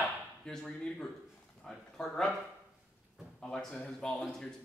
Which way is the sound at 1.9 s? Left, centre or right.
Centre.